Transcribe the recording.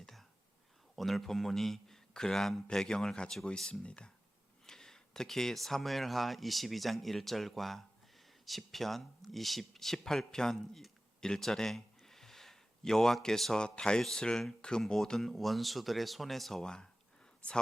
오늘 본문이 그러한 배경을 가지고 있습니다. 특히 사무엘하 22장 1절과 시편 18편 1절에 여호와께서 다윗을 그 모든 원수들의 손에서와